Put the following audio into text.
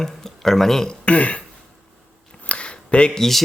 얼마니? 120.